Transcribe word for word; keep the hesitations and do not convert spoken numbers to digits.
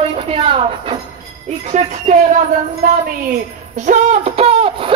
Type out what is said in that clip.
Miast. I krzyczcie razem z nami! Rząd pod